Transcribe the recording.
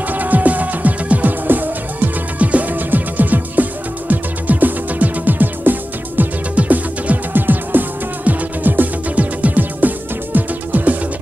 (no speech)